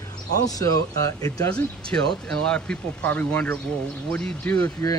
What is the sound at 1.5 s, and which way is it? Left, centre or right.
Speech, centre.